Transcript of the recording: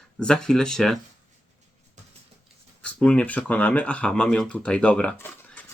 Za chwilę się wspólnie przekonamy. Aha, mam ją tutaj, dobra.